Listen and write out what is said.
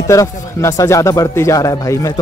तरफ नशा ज़्यादा बढ़ते जा रहा है भाई। मैं तो।